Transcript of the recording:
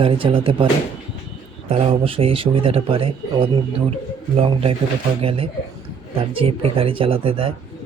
গাড়ি চালাতে পারে তারা অবশ্যই এই সুবিধাটা পারে। অনেক দূর লং ড্রাইভে কোথাও গেলে তার জিএফকে গাড়ি চালাতে দেয়।